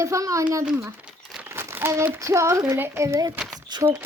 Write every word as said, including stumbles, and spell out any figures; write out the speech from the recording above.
Telefon oynadım mı? Evet, çok. Böyle evet, çok.